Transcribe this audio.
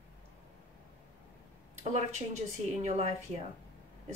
A lot of changes here in your life here.